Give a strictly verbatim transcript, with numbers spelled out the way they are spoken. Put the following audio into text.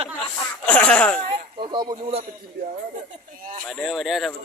เราเขาบนนู้นแล้วไปกินเบียร์แล้วเนี่ย มาเด้อมาเด้อท่านผู้